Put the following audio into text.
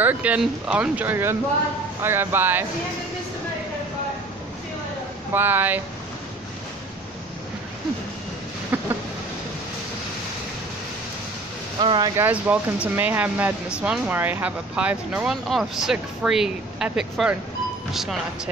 Joking. I'm joking. Bye. Okay, bye. Bye. Alright guys, welcome to Mayhem Madness 1, where I have a pie for no one. Oh, sick, free epic phone. I'm just gonna take.